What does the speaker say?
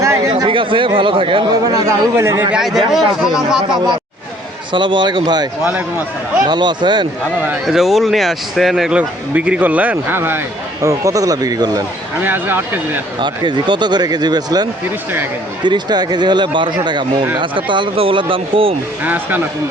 ঠিক আছে, ভালো থাকেন। সালামু আলাইকুম ভাই। ওয়ালাইকুম আসসালাম। ভালো আছেন? ভালো ভাই। এই যে উল নিয়ে আসছেন, এগুলো বিক্রি করলেন? হ্যাঁ ভাই। ও, কতগুলো বিক্রি করলেন? আমি আজকে 8 কেজি। 8 কেজি। কত করে কেজি বেচলেন? 30 টাকা কেজি। 30 টাকা কেজি হলে 1200 টাকা মূল। আজকে তো আলাদা ওলের দাম কম। হ্যাঁ, আজকে না কম।